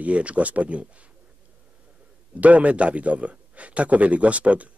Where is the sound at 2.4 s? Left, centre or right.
Right.